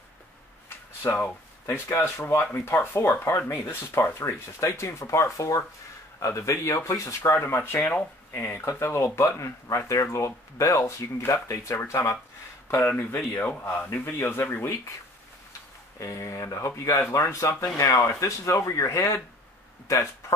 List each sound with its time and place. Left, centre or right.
0.7 s speech: left
13.4 s speech: left
16.0 s speech: left